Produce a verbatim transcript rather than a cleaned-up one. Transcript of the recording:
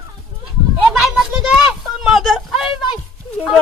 ए भाई मत ले दे। मादर। अरे भाई।